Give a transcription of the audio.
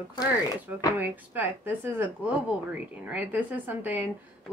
Aquarius, what can we expect? This is a global reading, right? This is something